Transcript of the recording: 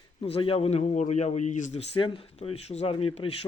Ну, за Яву не говорю, Явою їздив син, той, що з армії прийшов.